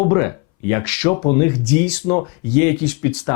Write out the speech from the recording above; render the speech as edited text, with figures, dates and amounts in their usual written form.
Добре, якщо по них дійсно є якісь підстави.